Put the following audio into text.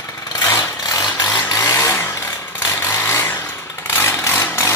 (no speech)